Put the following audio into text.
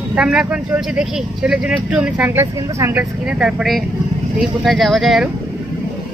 তা আমরা এখন চলছি, দেখি ছেলের জন্য একটু আমি সানগ্লাস কিনবো, সানগ্লাস কিনে তারপরে দেখি কোথায় যাওয়া যায় আরও।